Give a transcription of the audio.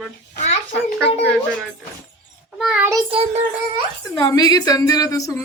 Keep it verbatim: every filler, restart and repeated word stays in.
ಸಖತ್ ಬೇಜಾರಾಯ್ತು. ನಮಗೆ ತಂದಿರೋದು ಸುಮ್ಮನೆ.